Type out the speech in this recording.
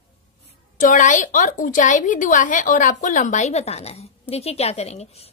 चौड़ाई और ऊंचाई भी दिया है और आपको लंबाई बताना है। देखिए क्या करेंगे।